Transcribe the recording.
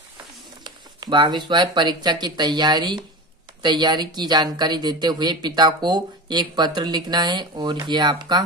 22वां है परीक्षा की तैयारी की जानकारी देते हुए पिता को एक पत्र लिखना है और ये आपका।